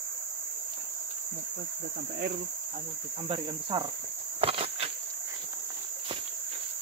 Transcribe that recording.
Sudah sampai air, langsung disambar ikan besar.